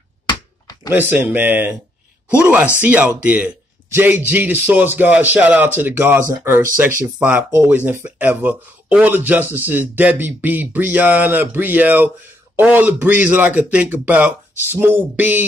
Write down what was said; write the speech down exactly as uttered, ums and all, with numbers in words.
Listen, man. Who do I see out there? J G, the Source God. Shout out to the gods and earth. Section five, always and forever. All the justices, Debbie B, Brianna, Brielle, all the breeze that I could think about. Smooth B.